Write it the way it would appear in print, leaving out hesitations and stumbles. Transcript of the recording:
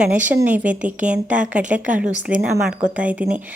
ಗಣೇಶನ ನೈವೇದ್ಯಕ್ಕೆ ಅಂತ ಕಡಲೆಕಾಳು ಉಸ್ಲಿನ ಮಾಡ್ಕೋತಾ ಇದ್ದೀನಿ.